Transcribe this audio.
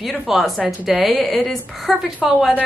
Beautiful outside today. It is perfect fall weather.